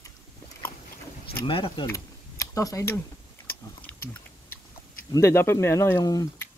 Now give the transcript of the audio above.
It's a miracle. Tos, idol. Hindi, dapat may ano yung.